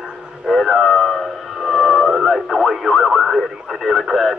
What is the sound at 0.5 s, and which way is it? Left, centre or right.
Radio, centre.